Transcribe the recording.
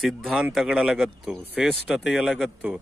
ಸಿದ್ಧಾಂತಗಳ ಲಗತ್ತು, ಶ್ರೇಷ್ಠತೆಯ ಲಗತ್ತು.